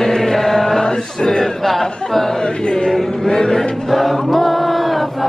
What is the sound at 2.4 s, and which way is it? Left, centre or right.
Music, left.